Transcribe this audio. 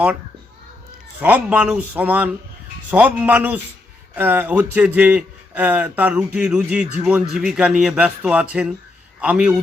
সব মানুষ সমান, সব মানুষ হচ্ছে যে তার রুটি রুজি জীবন জীবিকা নিয়ে ব্যস্ত আছেন। আমি।